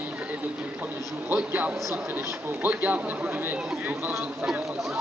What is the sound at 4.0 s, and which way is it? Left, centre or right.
Speech, right.